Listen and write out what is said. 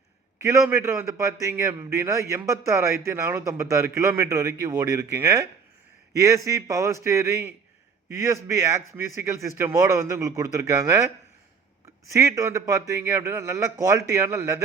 Kilometre வந்து பார்த்தீங்க அப்படின்னா 86,456 கிலோமீட்டர் வரைக்கும் ஓடி இருக்குங்க. AC, power steering, USB aux musical சிஸ்டமோட வந்து உங்களுக்கு கொடுத்துருக்காங்க. சீட் வந்து பார்த்தீங்க அப்படின்னா நல்ல குவாலிட்டியான லெதர்.